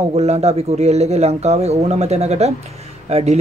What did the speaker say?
ඔයගොල්ලන්ට අපි කුරියර් එකේ ලංකාවේ ඕනම තැනකට.